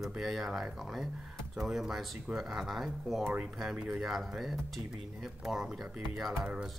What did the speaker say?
တော့ဘယ်ရလာတဲ့ကောင်လဲကျွန်တော်ရဲ့ MySQL li query ဖမ်းပြီးတော့ရလာတယ် DB နဲ့ parameter ပေးပြီးရလာတဲ့ result။